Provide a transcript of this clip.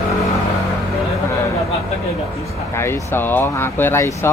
Udah praktek ya nggak bisa. Gak iso, aku ora iso.